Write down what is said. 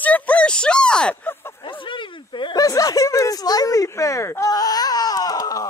Your first shot! That's not even fair. That's not even slightly fair.